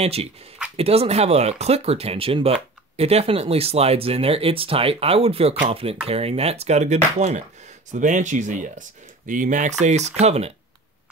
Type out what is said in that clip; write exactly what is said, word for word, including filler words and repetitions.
Banshee. It doesn't have a click retention, but it definitely slides in there. It's tight. I would feel confident carrying that. It's got a good deployment. So the Banshee Z S. The Max Ace Covenant.